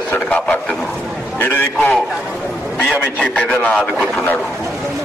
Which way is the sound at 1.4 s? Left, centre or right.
Left.